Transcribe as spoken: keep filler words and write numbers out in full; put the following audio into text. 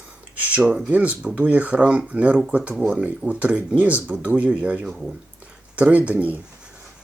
Що він збудує храм нерукотворний, у три дні збудую я його. Три дні.